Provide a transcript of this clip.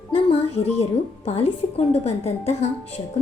ನಮ್ಮ ಹಿರಿಯರು ಪಾಲಿಸಿಕೊಂಡು ಬಂದಂತಹ ಶಕುನ.